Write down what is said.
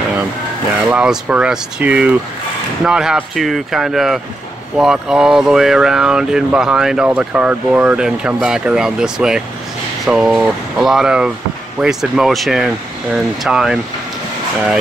Yeah, it allows for us to not have to kind of walk all the way around in behind all the cardboard and come back around this way. So a lot of wasted motion and time.